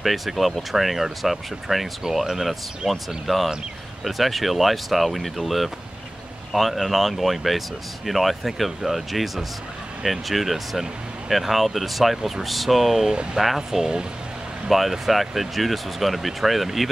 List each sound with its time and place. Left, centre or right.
0.0 s speech: centre
2.9 s speech: centre
13.1 s speech: right
13.6 s speech: centre
14.7 s speech: centre